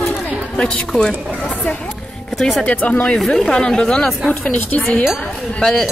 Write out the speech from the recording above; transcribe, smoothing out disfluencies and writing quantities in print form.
Richtig cool. Catrice hat jetzt auch neue Wimpern und besonders gut finde ich diese hier, weil